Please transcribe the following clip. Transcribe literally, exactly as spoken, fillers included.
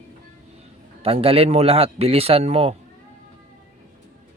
Tanggalin mo lahat, bilisan mo.